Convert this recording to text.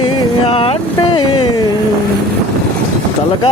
Aunty. తలకాయ.